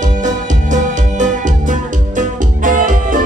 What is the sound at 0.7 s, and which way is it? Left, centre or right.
Music, right.